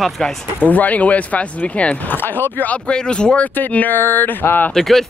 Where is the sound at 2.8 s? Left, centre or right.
Centre.